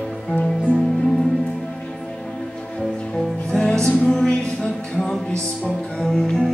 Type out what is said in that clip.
There's a grief that can't be spoken.